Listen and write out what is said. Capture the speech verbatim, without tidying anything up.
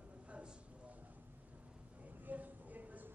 The post. If it was.